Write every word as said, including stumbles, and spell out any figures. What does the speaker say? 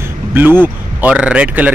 Blue और red colour.